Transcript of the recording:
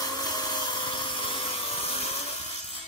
(no speech)